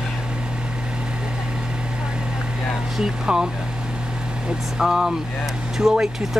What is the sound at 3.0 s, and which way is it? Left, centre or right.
Speech, centre.